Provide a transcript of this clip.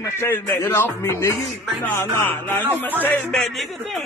My shades back. Get off me, nigga. Nah, get my shades back, nigga. Damn.